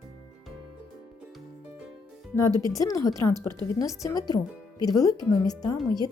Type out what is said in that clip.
Ну а до підземного транспорту відноситься метро. Під великими містами є.